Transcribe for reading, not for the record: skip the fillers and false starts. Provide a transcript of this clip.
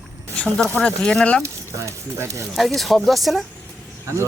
সুন্দর করে ধুয়ে নিলাম। আর কি শব্দ আসছে না?